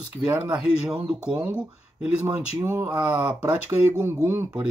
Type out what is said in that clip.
Que vieram na região do Congo, eles mantinham a prática Egungun, por